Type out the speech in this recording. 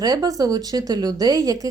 Треба залучити людей, яких